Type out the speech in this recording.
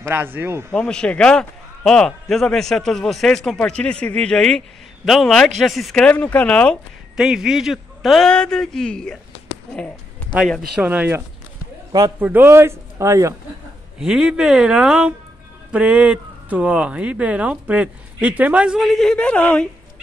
Brasil. Vamos chegar. Ó, Deus abençoe a todos vocês. Compartilha esse vídeo aí. Dá um like, já se inscreve no canal. Tem vídeo todo dia. É. Aí, a bichona aí, ó. 4x2. Aí, ó. Ribeirão Preto, ó. Ribeirão Preto. E tem mais um ali de Ribeirão, hein?